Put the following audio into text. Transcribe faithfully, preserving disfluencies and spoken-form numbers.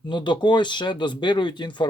Ну, до когось ще дозбирують інформацію.